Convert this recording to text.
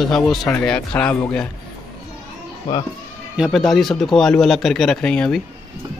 था वो सड़ गया, ख़राब हो गया है। वाह, यहाँ पे दादी सब देखो आलू अलग करके रख रही हैं अभी।